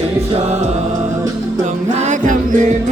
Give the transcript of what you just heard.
ชอบต้องหาคำอื่น